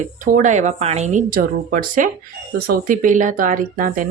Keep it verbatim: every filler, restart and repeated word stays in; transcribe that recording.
થોડા એવા પાણીની જ જરૂર પડશે. તો સૌથી પહેલાં તો આ રીતના તેને